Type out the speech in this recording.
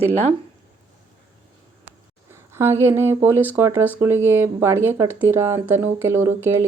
ಹಾಗೆಯೇ ಪೊಲೀಸ್ ಕ್ವಾರ್ಟರ್ಸ್ಗಳಿಗೆ ಬಾಡಿಗೆ ಕಟ್ತೀರಾ ಅಂತಲೂ ಕೆಲವರು ಕೇಳಿ.